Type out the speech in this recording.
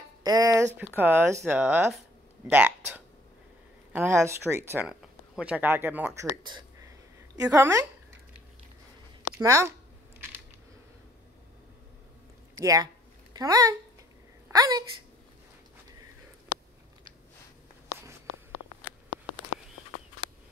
Is because of that. And it has treats in it, which I gotta get more treats. You coming? Smell? Yeah. Come on. Onyx.